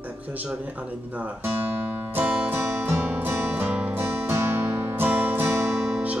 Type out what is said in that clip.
Après, je reviens en la mineur. Je